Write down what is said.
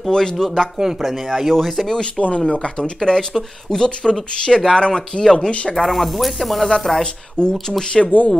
Depois da compra, né? Aí eu recebi o estorno no meu cartão de crédito, os outros produtos chegaram aqui, alguns chegaram há 2 semanas atrás, o último chegou.